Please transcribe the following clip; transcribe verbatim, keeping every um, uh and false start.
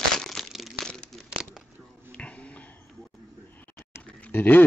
It